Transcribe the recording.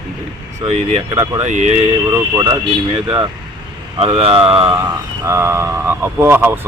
So ఇది ఎక్కడా కూడా ఎవరు కూడా దీని మీద అపోహ అవసరం.